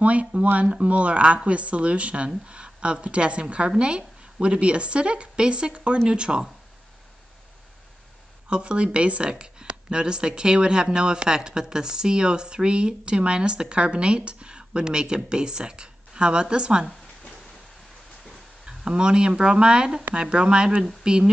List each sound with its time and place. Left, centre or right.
0.0 s speech: right
8.5 s speech: right
18.7 s speech: right